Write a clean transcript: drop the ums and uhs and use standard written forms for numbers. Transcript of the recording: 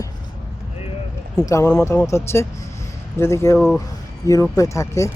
কিন্তু আমার মতামত হচ্ছে, যদি কেউ ইউরোপে থাকে।